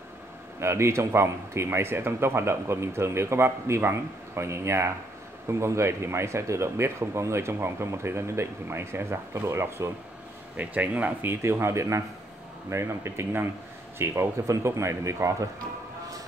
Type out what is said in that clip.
Đi trong phòng thì máy sẽ tăng tốc hoạt động, còn bình thường nếu các bác đi vắng khỏi nhà không có người thì máy sẽ tự động biết không có người trong phòng trong một thời gian nhất định thì máy sẽ giảm tốc độ lọc xuống để tránh lãng phí tiêu hao điện năng. Đấy là một cái tính năng chỉ có cái phân khúc này thì mới có thôi.